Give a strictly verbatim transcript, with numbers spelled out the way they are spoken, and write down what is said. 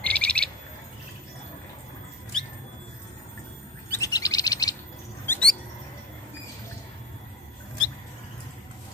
(no speech)